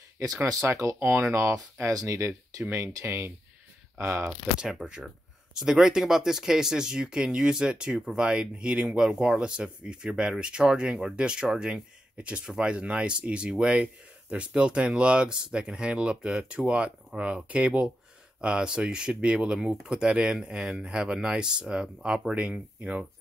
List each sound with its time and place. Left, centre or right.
0.4 s speech: right
4.0 s speech: right
5.0 s speech: centre
20.9 s speech: centre
22.3 s speech: right